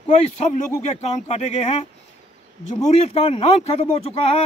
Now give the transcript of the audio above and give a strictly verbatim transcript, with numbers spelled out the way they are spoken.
कोई सब लोगों के काम काटे गए हैं। जमहूरियत का नाम खत्म हो चुका है।